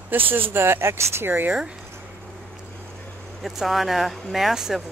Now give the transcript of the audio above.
This is the exterior. It's on a massive